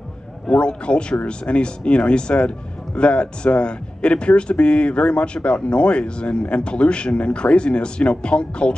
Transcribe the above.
World cultures, and he said that it appears to be very much about noise and pollution and craziness, you know, punk culture.